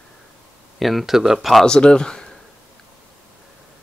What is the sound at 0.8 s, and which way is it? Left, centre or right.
Speech, centre.